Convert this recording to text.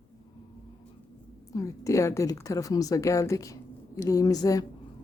Evet, diğer delik tarafımıza geldik. İliğimize.